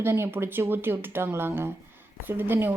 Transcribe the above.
தண்ணியை பிடிச்சி ஊற்றி விட்டுட்டாங்களாங்க. சுடு தண்ணி.